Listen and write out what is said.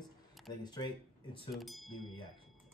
Let's get straight into the reaction.